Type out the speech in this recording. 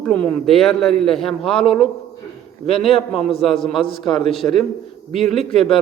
Toplumun değerleriyle hemhal olup ve ne yapmamız lazım aziz kardeşlerim? Birlik ve